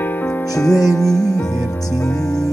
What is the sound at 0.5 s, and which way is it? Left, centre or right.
Music, left.